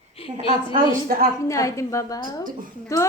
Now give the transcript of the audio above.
Al, al işte al. Günaydın baba.